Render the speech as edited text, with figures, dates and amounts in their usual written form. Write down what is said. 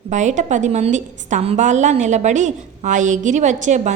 బయట పదిమంది స్తంభాల్లా నిలబడి ఆ ఎగిరి వచ్చే.